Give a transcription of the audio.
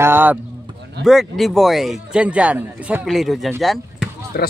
Birthday boy, Janjan. Sa apelyido Janjan?